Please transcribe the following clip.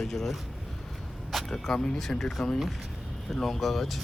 সাইজের হয়। এটা কামিনী, সেন্টেড কামিনী, লঙ্কা গাছ।